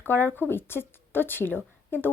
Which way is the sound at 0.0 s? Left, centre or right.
Left.